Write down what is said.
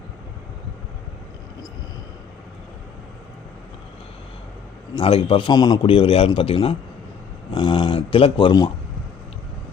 நாளைக்கு பர்ஃபார்ம் பண்ணக்கூடியவர் யாருன்னு பார்த்தீங்கன்னா திலக் வர்மா.